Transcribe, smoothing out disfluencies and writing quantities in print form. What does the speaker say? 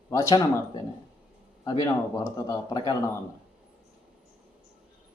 ವಾಚನ ಮಾಡ್ತೇನೆ ಅಭಿನವ ಭಾರತದ ಪ್ರಕರಣವನ್ನು.